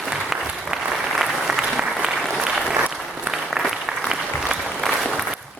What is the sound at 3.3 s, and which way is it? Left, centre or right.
Applause, right.